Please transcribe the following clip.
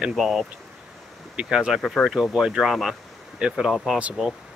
involved, because I prefer to avoid drama, if at all possible.